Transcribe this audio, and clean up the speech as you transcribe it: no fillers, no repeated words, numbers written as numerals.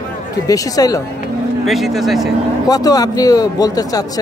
কি বেশি চাইলো? বেশি তো চাইছে। কত আপনি বলতে চাচ্ছেন?